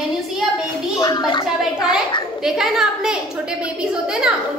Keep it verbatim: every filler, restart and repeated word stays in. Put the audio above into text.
Can you see a baby? एक बच्चा बैठा है, देखा है ना आपने? छोटे बेबीज होते हैं ना।